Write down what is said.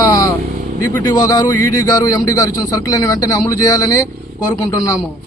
డిప్యూటీఓ గారు, ఈడీ గారు, ఎండీ గారు ఇచ్చిన సర్కులర్ని వెంటనే అమలు చేయాలని కోరుకుంటున్నాము.